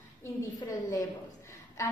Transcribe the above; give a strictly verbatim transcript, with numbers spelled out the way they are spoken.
in different levels.